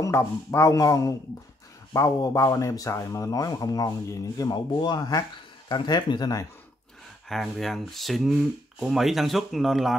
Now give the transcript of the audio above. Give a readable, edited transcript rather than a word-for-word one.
Đầm bao ngon, bao bao anh em xài mà nói mà không ngon gì những cái mẫu búa hát cán thép như thế này. Hàng thì hàng xịn của Mỹ sản xuất nên là.